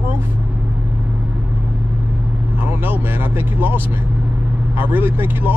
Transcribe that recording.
Roof? I don't know, man. I think you lost me. I really think you lost.